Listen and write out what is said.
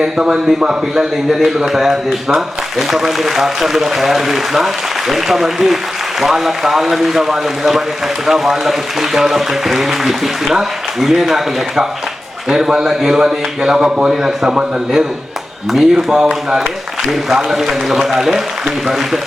ఎంతమంది మా పిల్లల్ని ఇంజనీర్లుగా తయారు చేసినా, ఎంతమందిని డాక్టర్లుగా తయారు చేసినా, ఎంతమంది వాళ్ళ కాళ్ళ మీద వాళ్ళు నిలబడేటట్టుగా వాళ్లకు skill development training ఇప్పించినా ఇదే నాకు లెక్క. నేను మళ్ళీ గెలవని గెలవకపోని నాకు సంబంధం లేదు. మీరు బాగుండాలి, మీరు కాళ్ళ మీద నిలబడాలి, మీ భవిష్యత్తు.